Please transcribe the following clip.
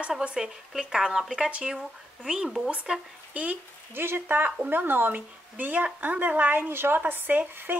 Basta você clicar no aplicativo, vir em busca e digitar o meu nome, Bia_JC Ferreira.